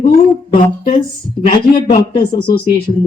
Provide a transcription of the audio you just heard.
Doctors, Graduate Doctors Association.